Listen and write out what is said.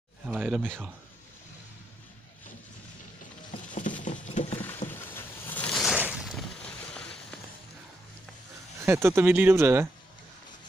Hele, jede Michal. To mydlí dobře, ne?